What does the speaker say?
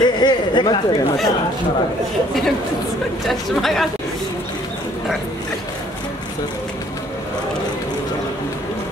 चश्मा.